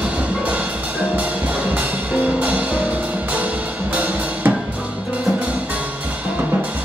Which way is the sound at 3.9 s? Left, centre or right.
Right.